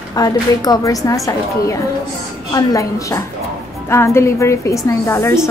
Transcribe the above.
Duvet covers na sa IKEA. Online siya. Delivery fee is $9.